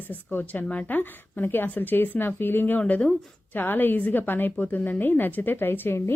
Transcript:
చేసేసుకోవచ్చు అనమాట. మనకి అసలు చేసిన ఫీలింగే ఉండదు, చాలా ఈజీగా పని అయిపోతుందండి. నచ్చితే ట్రై చేయండి.